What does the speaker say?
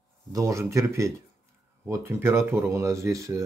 Должен терпеть. Вот температура у нас здесь.